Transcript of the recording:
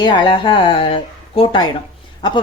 அழகாக கோட் ஆகிடும். அப்போ.